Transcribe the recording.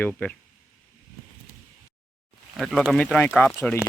ઉપર. એટલો તો મિત્રો અહીં કાપ ચડી ગયો.